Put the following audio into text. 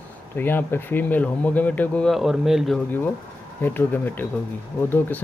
तो यहाँ पे फीमेल होमोगैमेटिक होगा और मेल जो होगी वो हेटेरोगैमेटिक होगी। वो दो किस्म।